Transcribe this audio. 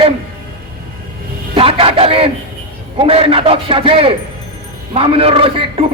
থাকাকালীন গুমের নাটক সাজে মামুনুর রশিদ।